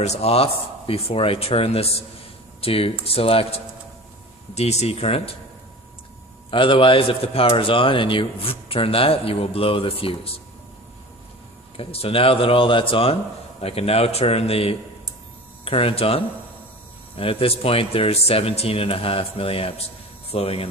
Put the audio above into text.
Is off before I turn this to select DC current. Otherwise, if the power is on and you turn that, you will blow the fuse. Okay, so now that all that's on, I can now turn the current on. And at this point, there's 17.5 milliamps flowing in.